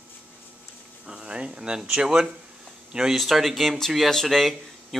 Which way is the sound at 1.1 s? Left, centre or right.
Right.